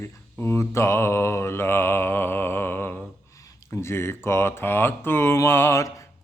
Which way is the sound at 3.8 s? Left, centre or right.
Left.